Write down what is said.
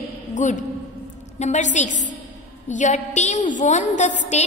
Good. Number 6, your team won the state.